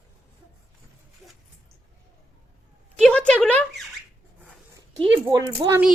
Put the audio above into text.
কি হচ্ছে এগুলো? কি বলবো আমি?